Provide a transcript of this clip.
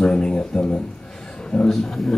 Screaming at them, and it was